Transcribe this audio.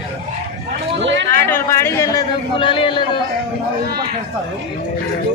ఆటోలు బాడీ వెళ్ళదు, కూలోళ్ళు వెళ్ళదు.